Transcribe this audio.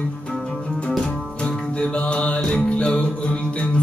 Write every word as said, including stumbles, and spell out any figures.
واكدب عليك لو قلت.